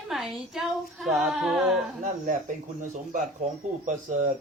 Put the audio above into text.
ไหมเจ้าค่ะ สาธุนั่นแหละเป็นคุณสมบัติของผู้ประเสริฐ